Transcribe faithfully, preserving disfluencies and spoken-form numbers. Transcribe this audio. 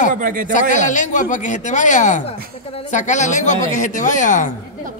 Para que te vaya. Saca la lengua para que se te vaya. Saca la lengua para que se te vaya.